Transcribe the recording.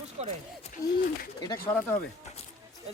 এটা সরাতে হবে।